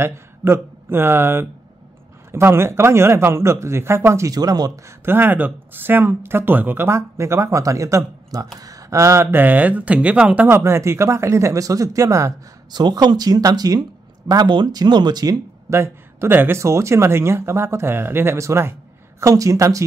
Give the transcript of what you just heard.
Đấy, được vòng ấy, các bác nhớ này, vòng được gì khai quang trì chú là một, thứ hai là được xem theo tuổi của các bác nên các bác hoàn toàn yên tâm. Đó. Để thỉnh cái vòng tam hợp này thì các bác hãy liên hệ với số trực tiếp là số 0989 34 9119. Đây, tôi để cái số trên màn hình nhé, các bác có thể liên hệ với số này 0989.